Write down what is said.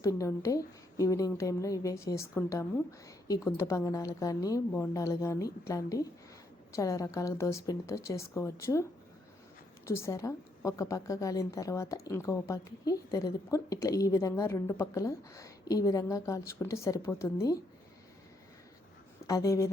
పిండి ఉంటే ఈవినింగ్ టైంలో ఇవే చేసుకుంటాము. ఈ గుంత పొంగనాలు కానీ బోండాలు కానీ ఇట్లాంటి చాలా రకాల దోసపిండితో చేసుకోవచ్చు. చూసారా, ఒక పక్క కాలిన తర్వాత ఇంకో పక్కకి తెరదిప్పుకొని ఇట్లా ఈ విధంగా రెండు పక్కల ఈ విధంగా కాల్చుకుంటే సరిపోతుంది. అదేవిధంగా.